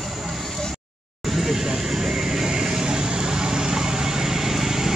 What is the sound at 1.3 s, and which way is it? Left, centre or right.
Vehicle, centre.